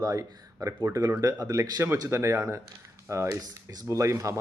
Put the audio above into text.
റിപ്പോർട്ടുകളുണ്ട്. അത് ലക്ഷ്യം വെച്ച് തന്നെയാണ് ഹിസ്ബുള്ളയും.